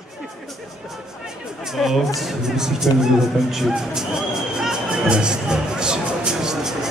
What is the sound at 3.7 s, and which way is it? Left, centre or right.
Music, centre.